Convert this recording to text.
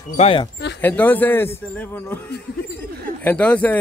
Vaya, entonces.